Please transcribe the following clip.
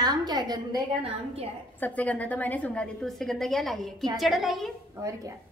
नाम क्या है गंदे का? नाम क्या है? सबसे गंदा तो मैंने सुंगा दी, तू उससे गंदा क्या लाई है? कीचड़ लाई है। और क्या?